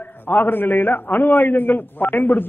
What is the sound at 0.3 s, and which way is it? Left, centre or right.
A man's voice, left.